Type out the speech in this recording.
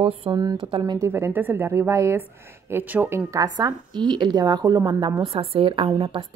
Son totalmente diferentes. El de arriba es hecho en casa y el de abajo lo mandamos a hacer a una pastelería.